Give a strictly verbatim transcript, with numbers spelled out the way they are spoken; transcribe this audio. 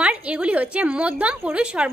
এগুলি হচ্ছে মধ্যম পুরুষ।